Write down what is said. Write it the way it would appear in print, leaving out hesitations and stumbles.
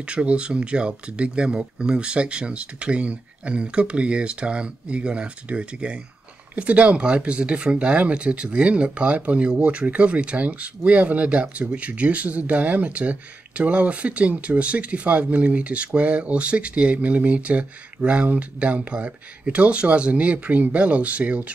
Troublesome job to dig them up, remove sections to clean, and in a couple of years' time you're going to have to do it again. If the downpipe is a different diameter to the inlet pipe on your water recovery tanks, we have an adapter which reduces the diameter to allow a fitting to a 65mm square or 68mm round downpipe. It also has a neoprene bellows seal to